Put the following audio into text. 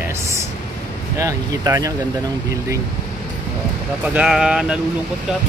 Yes. Yan, nakikita nyo, ang ganda ng building. Oh, kapag nalulungkot ka,